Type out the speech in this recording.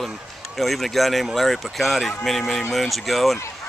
And you know, even a guy named Larry Picotti many, many moons ago. And